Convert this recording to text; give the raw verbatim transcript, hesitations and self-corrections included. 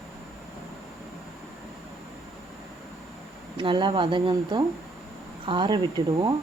நல்லா வதங்கினதும் ஆற விட்டுடுவோம்.